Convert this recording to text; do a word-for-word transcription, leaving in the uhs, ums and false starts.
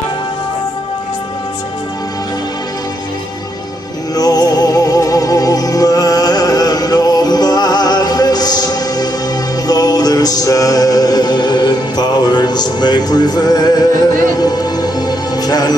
No man, no madness, though their sad powers may prevail, can.